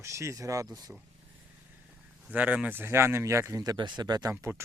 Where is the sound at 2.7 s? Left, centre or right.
Right.